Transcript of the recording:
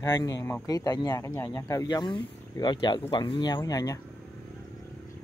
2.000 một ký tại nhà cả nhà nha. Rau giống rau chợ cũng bằng như nhau cả nhà nha.